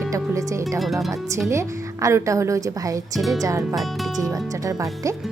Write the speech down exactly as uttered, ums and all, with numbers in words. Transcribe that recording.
এটা খুলেছে, এটা হলো আমার ছেলে, আর ওটা হলো ওই যে ভাইয়ের ছেলে, যার বার্থডে, যেই বাচ্চাটার বার্থডে।